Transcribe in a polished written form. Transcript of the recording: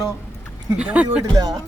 എന്റെ മുടി പോയിട്ടില്ല.